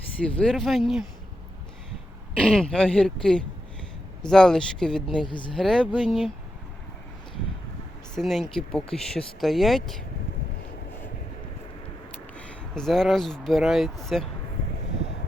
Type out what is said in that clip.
Всі вирвані. Огірки, залишки від них згребені. Синенькі поки що стоять. Зараз вбирається.